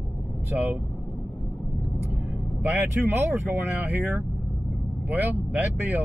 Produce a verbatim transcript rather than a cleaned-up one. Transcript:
So if I had two mowers going out here, well, that'd be a